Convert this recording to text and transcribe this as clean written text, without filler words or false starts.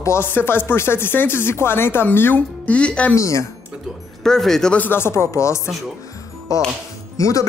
Você faz por 740 mil e é minha. É tua. Perfeito, eu vou estudar sua proposta. Fechou. Ó, muito obrigado.